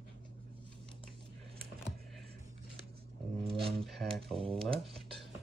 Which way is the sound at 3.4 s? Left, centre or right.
Right.